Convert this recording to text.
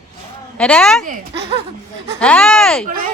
রে এই।